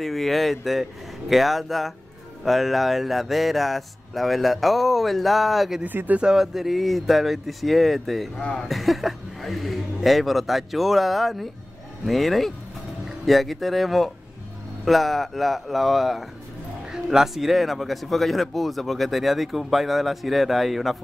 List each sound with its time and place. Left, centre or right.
0.0 s speech: centre
5.9 s speech: right
6.2 s speech: centre
8.4 s speech: left
8.6 s speech: centre